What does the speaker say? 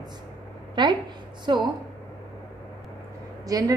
Right? So general.